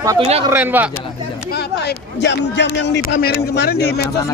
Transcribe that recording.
Sepatunya keren, Pak. Jam-jam yang dipamerin kemarin di medsos.